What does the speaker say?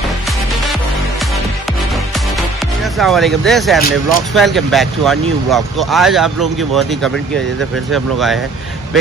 अस्सलाम वालेकुम, this MD vlogs, welcome back to our new vlog। तो आज आप लोगों की बहुत ही कमेंट की वजह से फिर से हम लोग आए हैं।